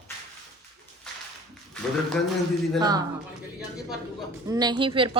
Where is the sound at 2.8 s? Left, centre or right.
Centre.